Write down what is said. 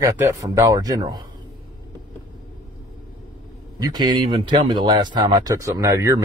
Got that from Dollar General. You can't even tell me the last time I took something out of your